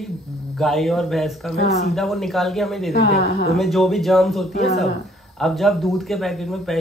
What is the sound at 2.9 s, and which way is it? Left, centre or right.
Speech, left.